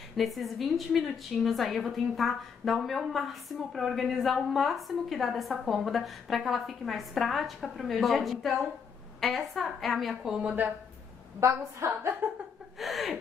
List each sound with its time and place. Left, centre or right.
0.2 s a woman's voice: centre
10.4 s speech: right
11.3 s a woman's voice: right
12.7 s a woman's voice: centre